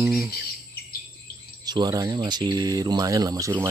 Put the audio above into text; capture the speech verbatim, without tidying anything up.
Suaranya masih lumayan lah, masih lumayan.